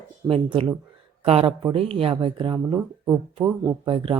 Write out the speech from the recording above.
మెంతులు, కారపొడి 50 గ్రాములు, ఉప్పు 30 గ్రాములు.